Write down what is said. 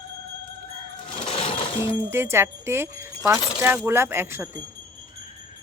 তিনটে, চারটে, পাঁচটা গোলাপ একসাথে।